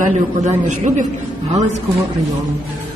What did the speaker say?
Далі укладання шлюбів Галицького району.